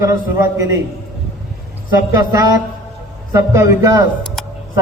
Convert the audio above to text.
करायला सुरुवात केली. सबका साथ, सबका विकास.